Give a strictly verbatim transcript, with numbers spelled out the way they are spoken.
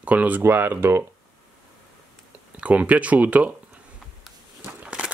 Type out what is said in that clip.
Con lo sguardo compiaciuto.